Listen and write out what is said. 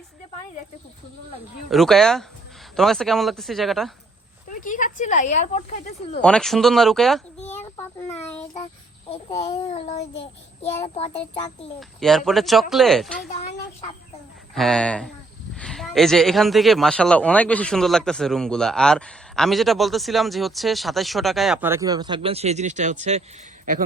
পানি দেখতে খুব সুন্দর লাগে। রুকায়া, তোমার কাছে কেমন লাগতেছে এই জায়গাটা? তুমি কি খাচ্ছিলা? এয়ারপোর্ট খাইতেছিল। অনেক সুন্দর না রুকায়া? এয়ারপোর্ট না, এটা এটা হলো যে এয়ারপোর্টের চকলেট। এয়ারপোর্টের চকলেট। এটা অনেক স্বাদ। হ্যাঁ, এই যে এখান থেকে মাশাআল্লাহ অনেক বেশি সুন্দর লাগতেছে রুমগুলা। আর আমি যেটা বলতেছিলাম যে হচ্ছে 2700 টাকায় আপনারা কিভাবে থাকবেন সেই জিনিসটা হচ্ছে এখন।